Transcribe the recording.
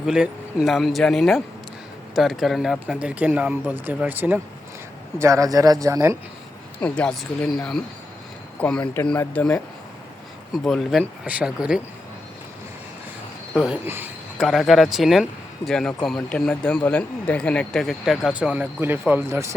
গাছগুলির নাম জানি না, তার কারণে আপনাদেরকে নাম বলতে পারছি না। যারা যারা জানেন গাছগুলির নাম কমেন্টের মাধ্যমে বলবেন আশা করি। তো কারা কারা চিনেন যেন কমেন্টের মাধ্যমে বলেন। দেখেন একটা একটা গাছে অনেকগুলি ফল ধরছে।